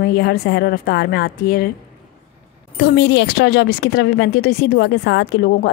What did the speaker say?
ये हर सहर और इफ्तार में आती है, तो मेरी एक्स्ट्रा जॉब इसकी तरफ भी बनती है। तो इसी दुआ के साथ कि लोगों को।